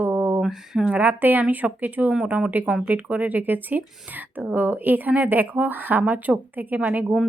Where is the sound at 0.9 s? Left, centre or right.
Right.